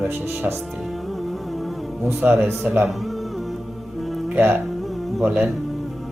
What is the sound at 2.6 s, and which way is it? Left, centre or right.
Speech, right.